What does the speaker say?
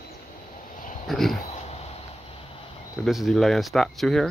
So this is the lion statue here.